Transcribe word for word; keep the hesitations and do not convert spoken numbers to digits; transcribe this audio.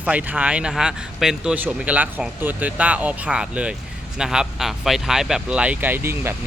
ไฟท้ายนะฮะ เป็นตัวโฉมเอกลักษณ์ของตัว Toyota Alphard เลยนะครับอ่ะไฟท้ายแบบ Light Guiding แบบ